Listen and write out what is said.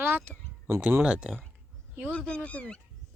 ಆತು. ಒಂದು ತಿಂಗಳಾಯ್ತು. ಇವ್ರದ್ದು.